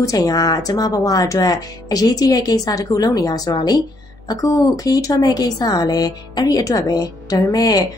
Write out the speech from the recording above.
ချိန်ကကျမဘဝအတွက်အရေးကြီးတဲ့ကိစ္စတစ်ခုလုပ်နေရဆိုတာလေ။အခုခရီးထွက်မဲ့ကိစ္စကလည်းအဲ့ဒီအတွက်ပဲ။ဒါပေမဲ့